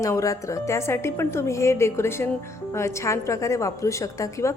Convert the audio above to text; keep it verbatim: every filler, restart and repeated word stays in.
नवरात्र, त्यासाठी पण तुम्ही हे डेकोरेशन छान प्रकारे वापरू शकता किंवा.